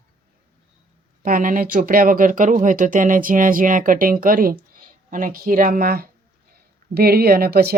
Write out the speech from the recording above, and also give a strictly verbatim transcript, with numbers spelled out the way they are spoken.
પાનાને ચોપડ્યા વગર કરવું હોય તો તેને ઝીણા ઝીણા કટિંગ કરી અને ખીરામાં ભેળવી અને પછી.